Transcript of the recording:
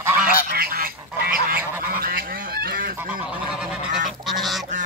(no speech)